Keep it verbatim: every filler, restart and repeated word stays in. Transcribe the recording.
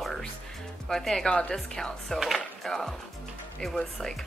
But I think I got a discount, so um, it was like